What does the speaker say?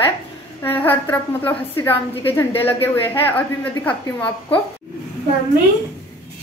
है। हर तरफ मतलब श्री राम जी के झंडे लगे हुए हैं। अभी मैं दिखाती हूँ आपको। मम्मी।